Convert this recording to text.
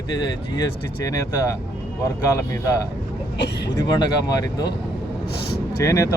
GST చేనేత వర్గాల మీద గుదిబండగా మారిందో, చేనేత.